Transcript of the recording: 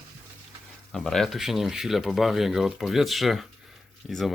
Dobra, ja tu się nim chwilę pobawię, go odpowietrzę i zobaczę.